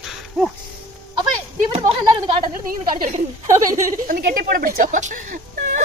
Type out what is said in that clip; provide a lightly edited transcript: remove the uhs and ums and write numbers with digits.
അപ്പൊ ദീപന്റെ മോഹൻ എല്ലാവരും ഒന്ന് കാണട്ടെ, എന്നിട്ട് നീ ഒന്ന് കാണിച്ചു കൊടുക്കണം. ഒന്ന് കെട്ടിപ്പോടെ പിടിച്ചോ.